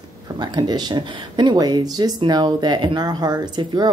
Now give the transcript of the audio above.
For my condition. Anyways, just know that in our hearts, if you're